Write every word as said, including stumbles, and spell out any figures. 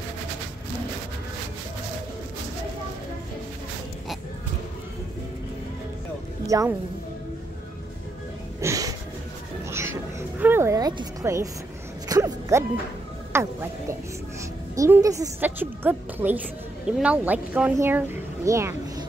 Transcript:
Yum. I really like this place. It's kind of good. I like this. Even this is such a good place. Even though I like going here, yeah.